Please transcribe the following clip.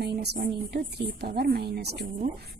Minus 1 into 3 power minus 2.